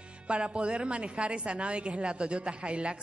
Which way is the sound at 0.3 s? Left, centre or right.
Right.